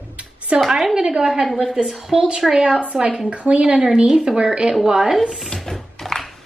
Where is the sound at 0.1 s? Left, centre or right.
Right.